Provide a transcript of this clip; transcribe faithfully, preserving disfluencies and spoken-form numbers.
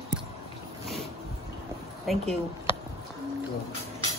Thank you.